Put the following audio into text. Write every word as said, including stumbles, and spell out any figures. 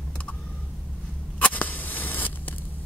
(no speech)